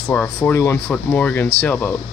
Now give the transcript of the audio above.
For our 41-foot Morgan sailboat.